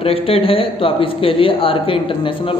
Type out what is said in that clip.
Interested है तो आप इसके लिए RK international.